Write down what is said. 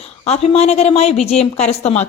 അഭിമാനകരമായ വിജയം കരസ്ഥമാക്കി.